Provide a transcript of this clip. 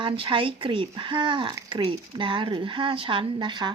การใช้กลีบ 5 กลีบนะคะหรือ 5 ชั้นนะคะ